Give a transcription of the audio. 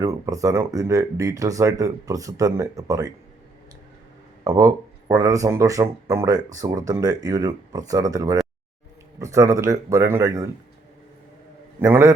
ഒരു പ്രസ്ഥാനം. ഇതിന്റെ ഡീറ്റെയിൽസായിട്ട് പ്രസിദ്ധ തന്നെ പറയും. അപ്പോൾ വളരെ സന്തോഷം നമ്മുടെ സുഹൃത്തിന്റെ ഈ ഒരു പ്രസ്ഥാനത്തിൽ വരാൻ കഴിഞ്ഞതിൽ. ഞങ്ങൾ.